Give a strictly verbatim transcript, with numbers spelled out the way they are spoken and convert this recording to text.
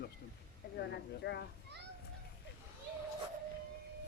Lost him. Everyone has a giraffe.